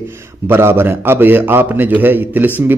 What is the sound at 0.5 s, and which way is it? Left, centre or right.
A man's voice, right.